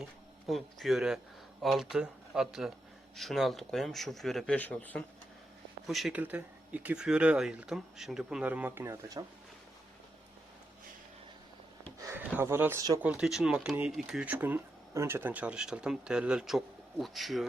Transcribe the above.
Bu Fiore 6, hatta şunu 6 koyayım. Şu Fiore 5 olsun. Bu şekilde iki Fiore ayırdım. Şimdi bunları makineye atacağım. Havalar sıcak olduğu için makineyi 2-3 gün önceden çalıştırdım. Teller çok uçuyor.